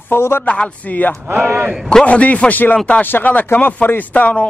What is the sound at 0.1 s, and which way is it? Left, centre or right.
Speech, left.